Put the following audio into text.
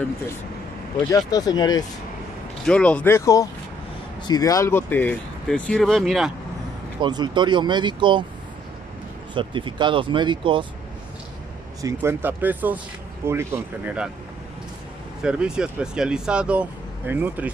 Pues ya está, señores. Yo los dejo. Si de algo te sirve, mira, consultorio médico, certificados médicos, 50 pesos, público en general. Servicio especializado en nutrición.